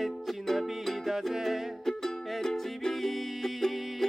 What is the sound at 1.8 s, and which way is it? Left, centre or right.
Music, centre.